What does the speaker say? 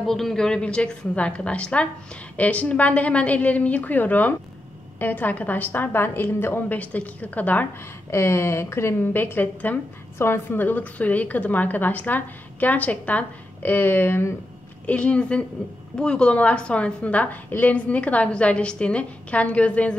Kaybolduğunu görebileceksiniz arkadaşlar. Şimdi ben de hemen ellerimi yıkıyorum. Evet arkadaşlar, ben elimde 15 dakika kadar kremimi beklettim. Sonrasında ılık suyla yıkadım arkadaşlar. Gerçekten elinizin bu uygulamalar sonrasında ellerinizin ne kadar güzelleştiğini kendi gözlerinizle